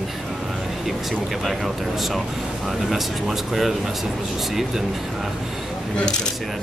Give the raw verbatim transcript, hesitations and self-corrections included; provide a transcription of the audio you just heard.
Uh, he, he won't get back out there. So uh, the message was clear, the message was received, and uh, you know, he's got to say that.